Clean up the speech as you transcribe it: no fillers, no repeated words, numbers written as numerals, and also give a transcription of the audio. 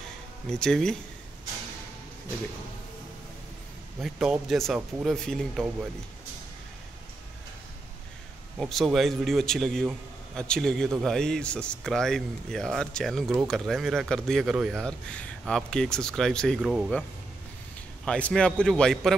नीचे भी ये देखो भाई टॉप जैसा पूरा फीलिंग टॉप वाली। Hope so guys video अच्छी लगी हो, अच्छी लगी हो तो भाई सब्सक्राइब यार, चैनल ग्रो कर रहा है मेरा, कर दिया करो यार, आपके एक सब्सक्राइब से ही ग्रो होगा। हाँ, इसमें आपको जो वाइपर है।